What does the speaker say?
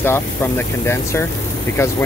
Stuff from the condenser, because when